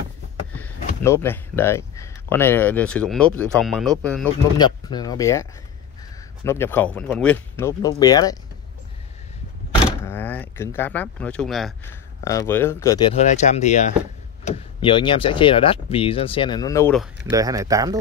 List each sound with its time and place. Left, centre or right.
1.0 s speech: centre
4.6 s speech: centre
10.0 s speech: centre
12.3 s speech: centre
17.3 s speech: centre